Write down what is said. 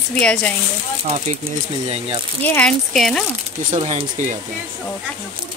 भी आ जाएंगे। हाँ, फेक नेल्स मिल जाएंगे आपको। ये हैंड्स के है ना? ये सब हैंड्स के ही आते हैं। ओके।